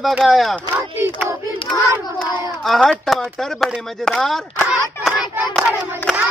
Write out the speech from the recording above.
भगाया, हाथी को भी मार भगाया। आहा टमाटर बड़े मजेदार, टमाटर बड़े मजेदार।